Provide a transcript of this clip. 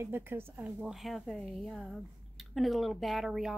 Because I will have a one of the little battery